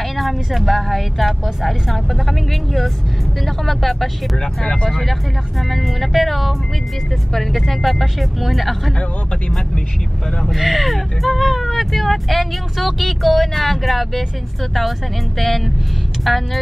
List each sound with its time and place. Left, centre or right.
0.2 s speech: centre
4.4 s speech: left
4.8 s speech: centre
7.5 s speech: centre
10.5 s speech: centre